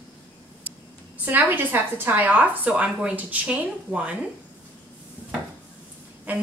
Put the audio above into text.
So now we just have to tie off, so I'm going to chain 1, and